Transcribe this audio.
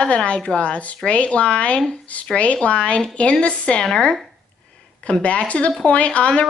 And I draw a straight line, straight line in the center, come back to the point on the